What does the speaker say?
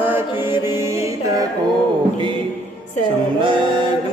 किरीटकोटि संलग्न.